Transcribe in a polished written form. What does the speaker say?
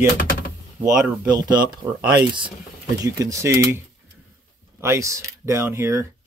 Get water built up, or ice, as you can see, ice down here.